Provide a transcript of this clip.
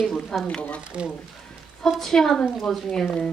못하는 것 같고 섭취하는 거 중에는.